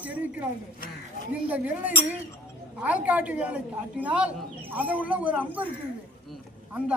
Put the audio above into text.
தெரிவிக்கிறார்கள். இந்த விரலை ஆள்காட்டி விரலை காட்டினால் அதை உள்ள ஒரு அம்பு இருக்குது. அந்த